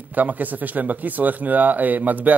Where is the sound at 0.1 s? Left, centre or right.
Right.